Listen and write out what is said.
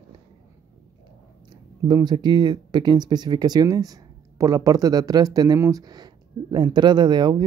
Vemos aquí pequeñas especificaciones. Por la parte de atrás tenemos la entrada de audio.